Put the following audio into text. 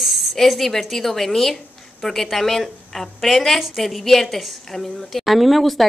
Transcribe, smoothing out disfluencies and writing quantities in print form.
Es divertido venir porque también aprendes, te diviertes al mismo tiempo. A mí me gusta.